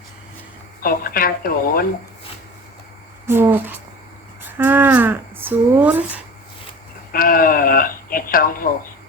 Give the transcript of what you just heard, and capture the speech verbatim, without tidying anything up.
หกห้าศูนย์ หก ห้าศูนย์ เออเจ็ดสองหก